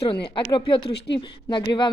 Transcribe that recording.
Strony Agro Piotruś Team nagrywamy.